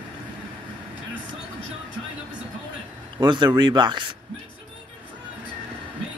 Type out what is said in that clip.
And a solid job tying up his opponent. Where's the Reeboks? Makes a move in front.